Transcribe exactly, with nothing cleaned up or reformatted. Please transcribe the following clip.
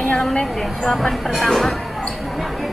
Kayaknya lembek deh, suapan pertama.